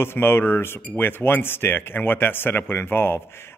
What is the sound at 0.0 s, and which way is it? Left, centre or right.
Speech, left.